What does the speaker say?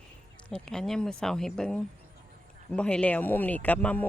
บรรยากาศยามมื้อเช้าให้เบิ่ง บ่ให้แล้วมุมนี้กลับมามุม